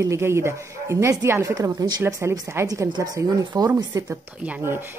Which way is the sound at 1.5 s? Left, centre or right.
Right.